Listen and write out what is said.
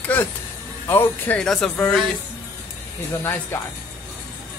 Good. Okay, that's a very. Nice. He's a nice guy.